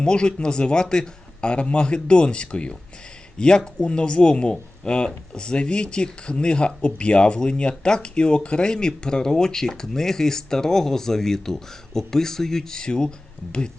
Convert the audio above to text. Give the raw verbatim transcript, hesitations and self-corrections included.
Можуть називати Армагеддонською. Як у Новому Завіті книга Об'явлення, так і окремі пророчі книги Старого Завіту описують цю битву.